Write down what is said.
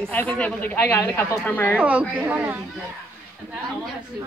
I got a couple from her. Oh, good.